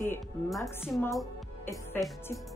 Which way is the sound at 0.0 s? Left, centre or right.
Centre.